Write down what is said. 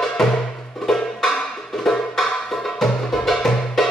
(no speech)